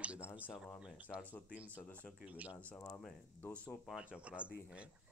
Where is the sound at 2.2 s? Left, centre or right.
Right.